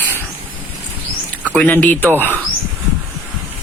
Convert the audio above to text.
Ako'y nandito.